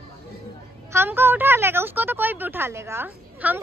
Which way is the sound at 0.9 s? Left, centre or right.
Centre.